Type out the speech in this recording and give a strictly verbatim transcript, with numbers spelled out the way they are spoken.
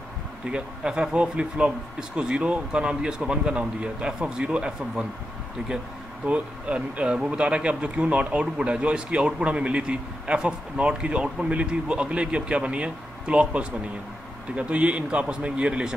ठीक है। F F O flip flop, इसको ज़ीरो का नाम दिया, इसको वन का नाम दिया है, तो F F zero F F one, ठीक है। तो वो बता रहा है कि अब जो Q not output है, जो इसकी आउटपुट हमें मिली थी F F not की जो आउटपुट मिली थी वो अगले की अब क्या बनी है, क्लॉक पल्स बनी है, ठीक है। तो ये इनका आपस में ये रिलेशन।